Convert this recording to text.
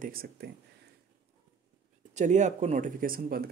देख सकते हैं। चलिए आपको नोटिफिकेशन बंद।